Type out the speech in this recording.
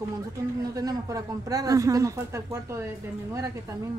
Como nosotros no tenemos para comprar, así que nos falta el cuarto de mi nuera, que también.